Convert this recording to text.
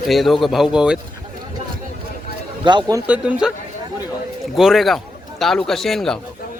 हे दोघं भाऊ भाऊ आहेत. गाव कोणतं आहे तुमचं? गोरेगाव, तालुका सेनगाव.